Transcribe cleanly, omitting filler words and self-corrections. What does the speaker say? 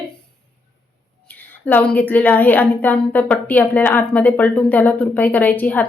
लावून घेतलेला आहे आणि त्यानंतर पट्टी आपल्याला आतमध्ये पलटून त्याला तुरपाई करायची. हात.